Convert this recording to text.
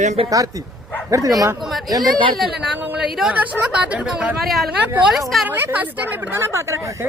என் பேர் கார்த்தி. எடுத்துக்கம்மா. குமார். இல்ல இல்ல இல்ல இல்ல, நாங்க உங்களை 20 வருஷமா பாத்துட்டு இருக்கோம். உங்களை மாதிரி ஆளுங்க போலீஸ்காரங்களே ஃபர்ஸ்ட் டைம் இப்படி தான் பாக்குறேன்.